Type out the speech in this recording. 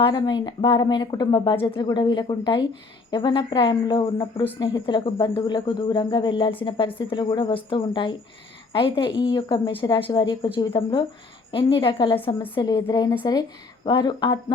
భారమైన కుటుంబ బాధ్యతలు కూడా వీళ్ళకు ఉంటాయి. యవ్వన ప్రాయంలో ఉన్నప్పుడు స్నేహితులకు, బంధువులకు దూరంగా వెళ్ళాల్సిన పరిస్థితులు కూడా వస్తూ ఉంటాయి. అయితే ఈ యొక్క మేషరాశి వారి యొక్క జీవితంలో ఎన్ని రకాల సమస్యలు ఎదురైనా సరే వారు ఆత్మ.